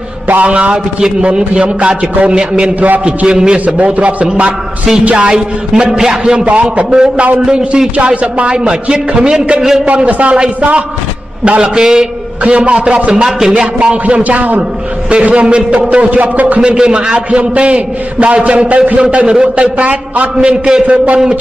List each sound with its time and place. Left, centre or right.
0.3 s a man's voice: right
3.6 s a man's voice: right
5.1 s a man's voice: centre
6.4 s a man's voice: right
11.4 s a man's voice: right
14.2 s a man's voice: right
16.7 s a man's voice: centre
20.3 s a man's voice: centre